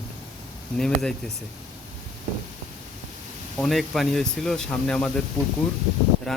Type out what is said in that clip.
নেমে যাইতেছে। অনেক পানি হয়েছিল। সামনে আমাদের পুকুর।